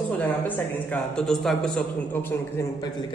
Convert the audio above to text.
हो जाना यहाँ पे सेटिंग्स का। तो दोस्तों आपको इस ऑप्शन पर क्लिक।